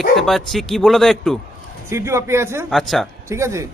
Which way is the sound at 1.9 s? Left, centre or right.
Centre.